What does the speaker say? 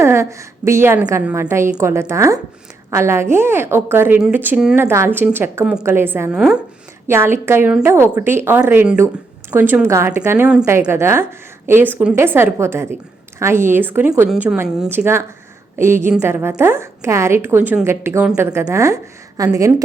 బియ్యానికి అనమాట ఈ కొలత. అలాగే ఒక 2 చిన్న దాల్చిన చెక్క ముక్కలు వేసాను. యాలక్కాయ ఉంటే 1 are 2, కొంచెం ఘాటుగానే ఉంటాయి కదా, వేసుకుంటే సరిపోతుంది. అవి వేసుకుని కొంచెం మంచిగా వేగిన తర్వాత క్యారెట్ కొంచెం గట్టిగా ఉంటుంది కదా, అందుకని.